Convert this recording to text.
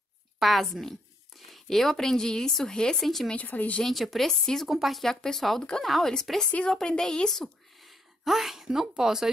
Pasmem. Eu aprendi isso recentemente, eu falei, gente, eu preciso compartilhar com o pessoal do canal, eles precisam aprender isso. Ai, não posso.